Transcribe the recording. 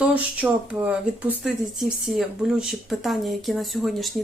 То, щоб відпустити ті всі болючі питання, які на сьогоднішній